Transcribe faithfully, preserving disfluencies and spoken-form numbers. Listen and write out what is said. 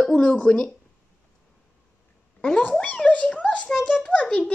Ou le grenier. Alors oui, logiquement, je fais un gâteau avec des